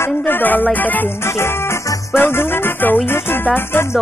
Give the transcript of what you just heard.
In the dough like a thin sheet. While doing so, you should dust the dough.